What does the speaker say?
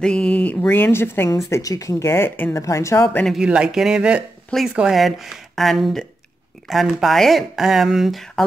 The range of things that you can get in the pound shop, and if you like any of it, please go ahead and buy it. I'll